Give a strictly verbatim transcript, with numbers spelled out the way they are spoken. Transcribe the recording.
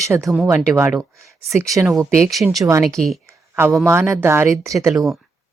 ఔషధము వంటివాడు. శిక్షను ఉపేక్షించువానికి అవమాన దారిద్ర్యతలు.